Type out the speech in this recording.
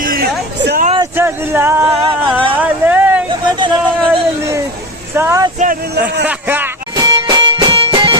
सासरला आले कसालले सासरला.